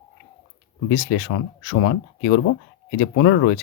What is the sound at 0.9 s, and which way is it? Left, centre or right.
Speech, left.